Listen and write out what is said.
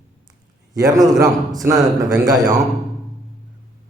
200 gram சின்ன வெங்காயம்.